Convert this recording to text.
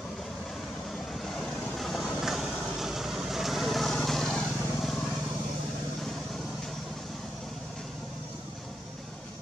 (no speech)